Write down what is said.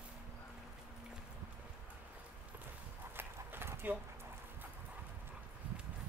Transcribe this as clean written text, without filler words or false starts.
Heel.